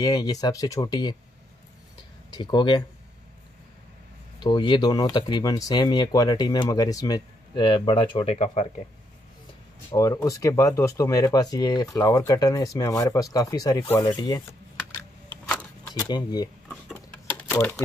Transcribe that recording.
ये सबसे छोटी है, ठीक हो गया। तो ये दोनों तकरीबन सेम ही है क्वालिटी में, मगर इसमें बड़ा छोटे का फ़र्क है। और उसके बाद दोस्तों मेरे पास ये फ्लावर कर्टन है, इसमें हमारे पास काफ़ी सारी क्वालिटी है, ठीक है। ये और।